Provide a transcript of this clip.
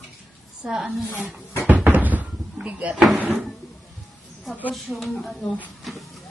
Sa ano niya. Bigat. Tapos yung ano,